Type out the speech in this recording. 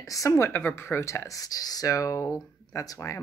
Somewhat of a protest, so that's why I'm